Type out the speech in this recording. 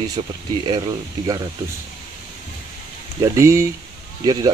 Seperti R300. Jadi dia tidak